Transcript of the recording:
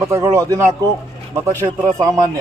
ಮತಗಳು 14, ಮತಕ್ಷೇತ್ರ ಸಾಮಾನ್ಯ.